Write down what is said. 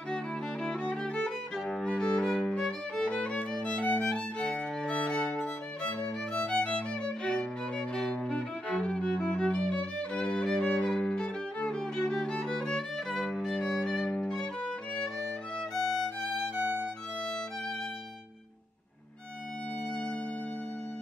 (no speech)